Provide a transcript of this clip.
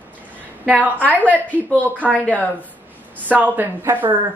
Now, I let people kind of salt and pepper.